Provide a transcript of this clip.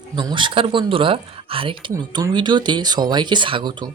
নমস্কার বন্ধুরা, আরেকটি নতুন ভিডিওতে সবাইকে স্বাগত।